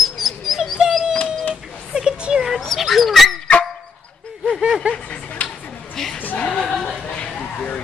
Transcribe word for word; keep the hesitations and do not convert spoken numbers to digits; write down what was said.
Hi, Teddy! Look at you, how cute you are.